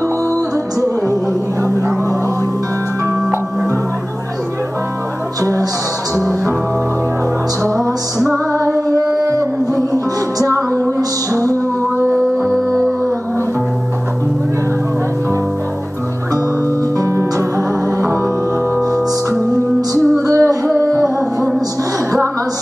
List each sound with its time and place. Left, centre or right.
5.4 s music: right
8.9 s a sound: right
9.9 s music: right
17.0 s music: right
20.2 s music: right